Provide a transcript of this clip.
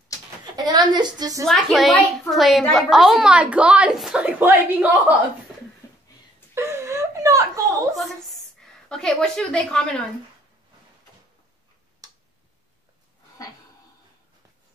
And then I'm just black and white for diversity. Oh my god, it's like wiping off. Not goals. Okay, what should they comment on?